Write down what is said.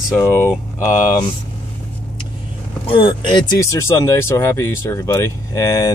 So, it's Easter Sunday, so happy Easter, everybody. And